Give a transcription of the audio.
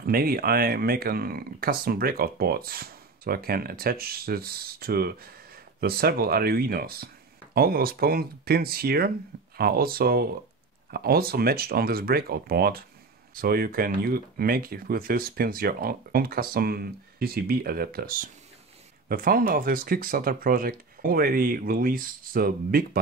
Maybe I make a custom breakout board so I can attach this to the several Arduinos. All those pins here are also matched on this breakout board, so you can make it with these pins your own custom PCB adapters. The founder of this Kickstarter project already released the BigBite.